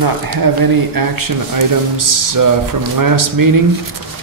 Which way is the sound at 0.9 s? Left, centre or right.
Right.